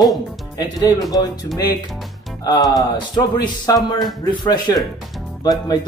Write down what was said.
Home. And today we're going to make strawberry summer refresher. But my